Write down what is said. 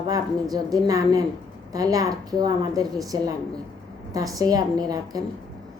বাবা, আপনি যদি না নেন তাহলে আর কেউ আমাদের পিছে লাগবে, তার সেই আপনি রাখেন।